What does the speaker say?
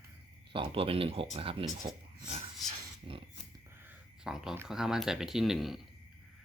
สองตัวเป็น16นะครับ16นะ สองตัวค่อนข้างมั่นใจไปที่1